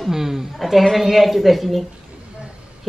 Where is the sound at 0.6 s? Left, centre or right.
Centre.